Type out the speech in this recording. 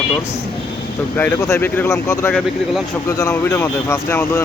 Motors. তো গাড়িটা কোথায় বিক্রি করলাম, কত টাকায় বিক্রি করলাম, সব কিছু জানাবো ভিডিওর মাধ্যমে। ফার্স্টে আমাদের।